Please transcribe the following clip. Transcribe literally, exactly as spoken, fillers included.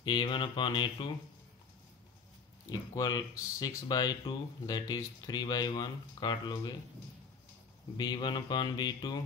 A one upon A two equal six by two that is three by one काट लोगे। B one upon B two.